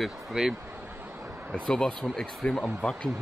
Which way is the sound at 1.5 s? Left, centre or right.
Centre.